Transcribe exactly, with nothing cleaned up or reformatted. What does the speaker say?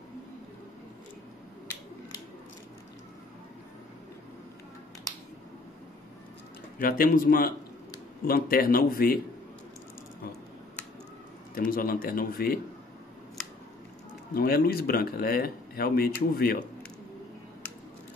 Já temos uma lanterna U V. Ó. Temos uma lanterna U V. Não é luz branca, ela é realmente U V, ó.